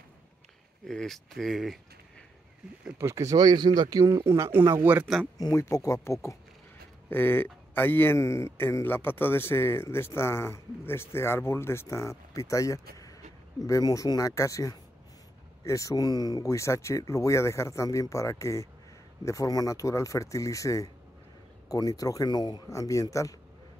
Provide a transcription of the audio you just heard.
Pues que se vaya haciendo aquí una huerta muy poco a poco. Ahí en la pata de este árbol, de esta pitaya, vemos una acacia. Es un huizache, lo voy a dejar también para que de forma natural fertilice con nitrógeno ambiental.